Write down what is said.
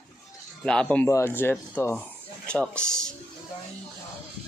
Wala pang budget to. Chucks.